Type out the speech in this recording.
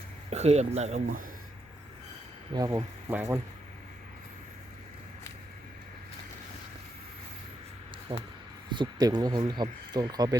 เคยอำนาจครับผม นี่ครับผมหมากมัน สุกเต็มครับผมครับต้นเขาไป